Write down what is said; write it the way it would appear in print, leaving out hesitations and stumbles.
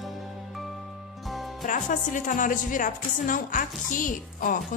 Pra facilitar na hora de virar, porque senão aqui, ó, quando